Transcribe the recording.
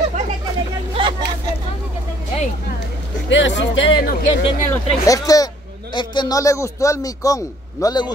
Ey, pero si ustedes no quieren tener los 30 Es que no le gustó el micón. No le gustó.